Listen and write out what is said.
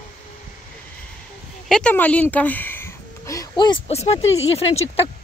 Это малинка. Ой, смотри, Ефремчик, так.